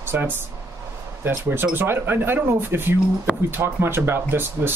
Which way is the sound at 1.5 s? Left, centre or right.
Right.